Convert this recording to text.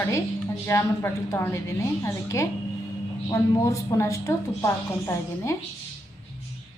ನೋಡಿ, ಒಂದು ಜಾಮೂನ್ ಬಟ್ಲು ತೊಗೊಂಡಿದ್ದೀನಿ. ಅದಕ್ಕೆ ಒಂದು 3 ಸ್ಪೂನಷ್ಟು ತುಪ್ಪ ಹಾಕ್ಕೊತಾ ಇದ್ದೀನಿ.